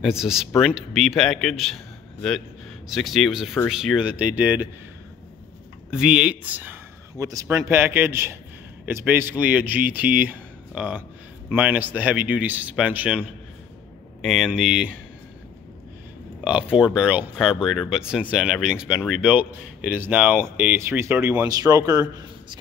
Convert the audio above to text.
It's a Sprint B package. That 68 was the first year that they did V8s with the Sprint package. It's basically a GT minus the heavy duty suspension and the 4-barrel carburetor, but since then everything's been rebuilt. It is now a 331 stroker. It's